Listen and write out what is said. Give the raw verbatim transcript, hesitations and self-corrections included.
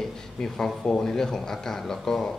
มีความ flow ในเรื่องของอากาศแล้วก็